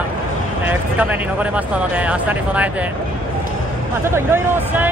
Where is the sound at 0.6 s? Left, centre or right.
Centre.